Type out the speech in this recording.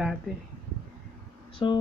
Dati. So,